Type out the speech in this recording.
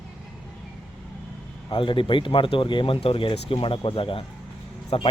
Already byte ಮಾಡ್ತವ್ರಿಗೆ, Hemant ಅವ್ರಿಗೆ rescue ಮಾಡೋಕೆ ಹೋದಾಗ. ಸರ್.